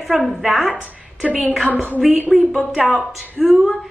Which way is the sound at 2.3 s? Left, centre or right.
Centre.